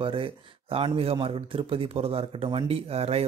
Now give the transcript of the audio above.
ஆன்மீகமாக இருக்கட்டும், திருப்பதி போகிறதா இருக்கட்டும், வண்டி.